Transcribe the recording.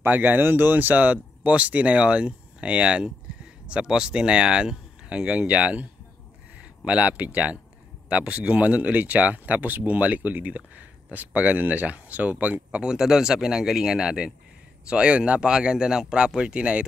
Pag ganun doon sa poste na yon, ayan, sa poste na yan, hanggang dyan, malapit dyan. Tapos gumanon ulit siya, tapos bumalik ulit dito. Tapos pag ganun na siya. So pag papunta doon sa pinanggalingan natin. So ayun, napakaganda ng property na ito.